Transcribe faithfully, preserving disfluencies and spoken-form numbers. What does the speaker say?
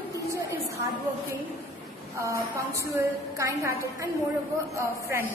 Teacher is hardworking, uh, punctual, kind-hearted and moreover uh, friendly.